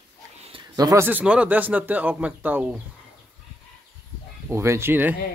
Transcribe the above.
Dom Francisco, na hora dessa ainda tem. Ó como é que tá o ventinho, né? É.